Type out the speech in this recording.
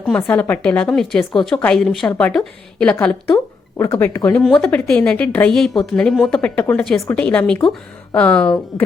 మసాలా పట్టేలాగా మీరు చేసుకోవచ్చు. ఒక 5 నిమిషాల పాటు ఇలా కలుపుతూ ఉడకబెట్టుకోండి. మూత పెడితే ఏంటంటే డ్రై అయిపోతుందండి. మూత పెట్టకుండా చేసుకుంటే ఇలా మీకు.